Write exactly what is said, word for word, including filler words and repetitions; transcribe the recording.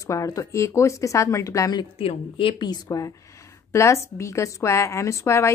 Square, तो ए को इसके साथ मल्टीप्लाई में लिखती रहूँगी, A P square plus B का square M square Y.